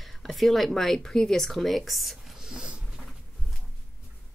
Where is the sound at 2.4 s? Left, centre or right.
Centre.